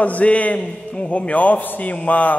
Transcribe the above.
Fazer um home office, uma